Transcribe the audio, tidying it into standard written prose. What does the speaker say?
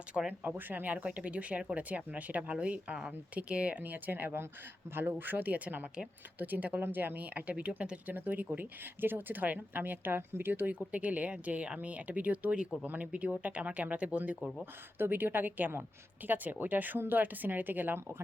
করেন। অবশ্যই আমি আরও কয়েকটা ভিডিও শেয়ার করেছি, আপনারা সেটা ভালোই থেকে নিয়েছেন এবং ভালো উৎসাহ দিয়েছেন আমাকে। তো চিন্তা করলাম যে আমি একটা ভিডিও আপনাদের জন্য তৈরি করি, যেটা হচ্ছে ধরেন আমি একটা ভিডিও তৈরি করতে গেলে যে আমি একটা ভিডিও তৈরি করব, মানে ভিডিওটাকে আমার ক্যামেরাতে বন্দি করব, তো ভিডিওটা আগে কেমন, ঠিক আছে, ওইটা সুন্দর একটা সিনারিতে গেলাম, ওখানে।